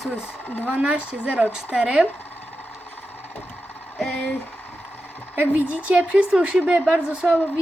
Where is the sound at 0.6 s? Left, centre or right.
Right.